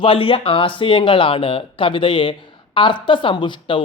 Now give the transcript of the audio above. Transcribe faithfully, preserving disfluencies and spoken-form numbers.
വലിയ ആശയങ്ങളാണ് കവിതയെ അർത്ഥസമ്പുഷ്ടവും.